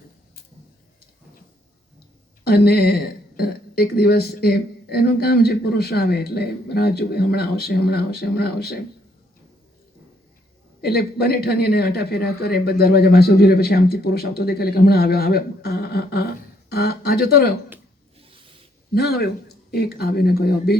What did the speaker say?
અને એક દિવસ એનું કામ જે પુરુષ આવે એટલે રાહ જુએ, હમણાં આવશે, હમણાં આવશે, હમણાં આવશે. એટલે બની ઠનીને આંટા ફેરા કરે, દરવાજા પાસે ઊભી રહે, પછી આમથી પુરુષ આવતો દેખે એટલે કે હમણાં આવ્યો, આવ્યો, આ આ આ આ આ જતો રહ્યો, ના આવ્યો, એક આવ્યો ને ગયો, બે.